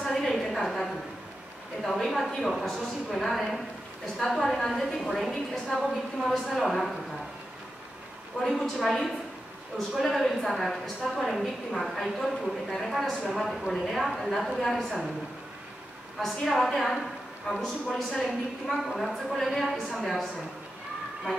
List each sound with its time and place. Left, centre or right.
0.0 s a sound: centre
1.8 s a woman's voice: centre
8.4 s a woman's voice: centre
13.1 s a woman's voice: centre
13.4 s a woman's voice: centre
16.2 s a woman's voice: centre